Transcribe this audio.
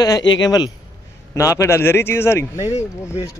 1 ml नाप के डाली जा रही चीज़ सारी। नहीं, वो वेस्ट।